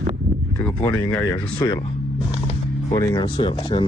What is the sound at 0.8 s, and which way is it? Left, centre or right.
Speech, centre.